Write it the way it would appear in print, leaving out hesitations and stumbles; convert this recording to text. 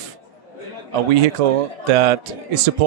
A vehicle that is supported.